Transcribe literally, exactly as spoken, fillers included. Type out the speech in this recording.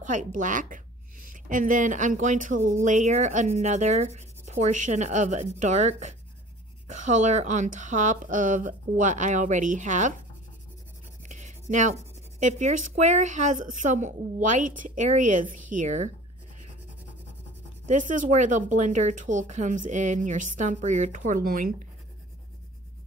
Quite black. And then I'm going to layer another portion of dark color on top of what I already have. Now, if your square has some white areas here, this is where the blender tool comes in, your stump or your torloin.